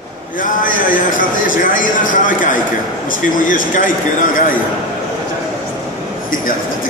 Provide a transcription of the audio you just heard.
Ja, jij gaat eerst rijden, dan gaan we kijken. Misschien moet je eerst kijken, dan rijden. Ja, dat